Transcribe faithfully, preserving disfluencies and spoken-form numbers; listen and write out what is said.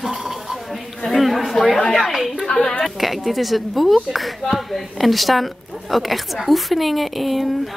Kijk, dit is het boek. En er staan ook echt oefeningen in.